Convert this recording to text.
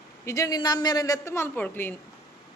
ಇಜ ನಿನ್ನ ಅಮ್ಮೇರೆಲ್ಲ ಎತ್ತು ಮಲ್ಪೋಡು ಕ್ಲೀನ್.